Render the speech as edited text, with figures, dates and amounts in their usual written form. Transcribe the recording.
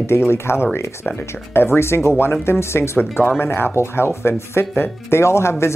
Daily calorie expenditure. Every single one of them syncs with Garmin, Apple Health, and Fitbit. They all have